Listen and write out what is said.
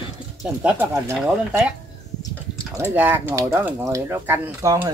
Cái mình tết nó còn nổ bánh tét. Rồi mới ra ngồi đó, mình ngồi đó canh. Con.